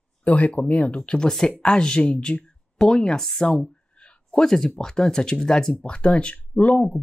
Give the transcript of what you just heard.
Eu recomendo que você agende, ponha em ação coisas importantes, atividades importantes, logo.